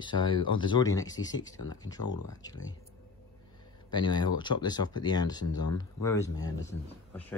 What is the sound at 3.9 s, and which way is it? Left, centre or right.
Speech, centre.